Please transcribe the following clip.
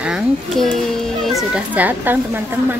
Oke, sudah datang teman-teman.